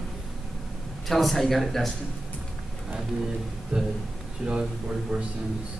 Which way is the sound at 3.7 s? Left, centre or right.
Centre.